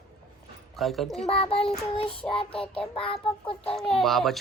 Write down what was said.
काय करते? बाबांचे विश्वास येते, बाबा कुठे गेले? बाबा.